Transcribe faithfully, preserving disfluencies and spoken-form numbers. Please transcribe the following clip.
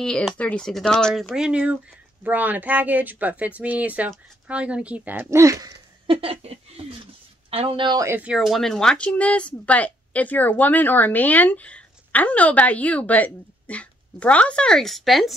Is thirty-six dollars. Brand new bra in a package, but fits me, so probably gonna keep that. I don't know if you're a woman watching this, but if you're a woman or a man, I don't know about you, but bras are expensive.